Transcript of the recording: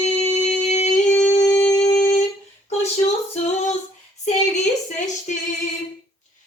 Koşulsuz sevgiyi seçtim.